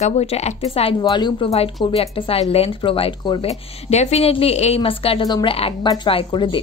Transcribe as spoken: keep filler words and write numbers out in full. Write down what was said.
এটা একটা side volume provide করবে, একটা side length provide করবে। ডেফিনেটলি এই মাস্কারাটা তোমরা একবার ট্রাই করে দেখো।